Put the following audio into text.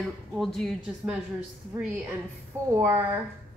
We'll do just measures 3 and 4.